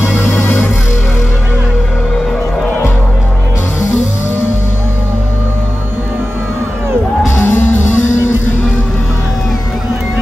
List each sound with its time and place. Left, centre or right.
7.3 s music: left